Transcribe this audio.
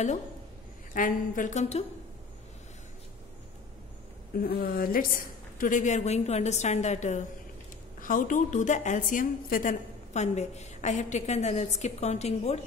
Hello and welcome to today we are going to understand that how to do the LCM with an fun way. I have taken the skip counting board.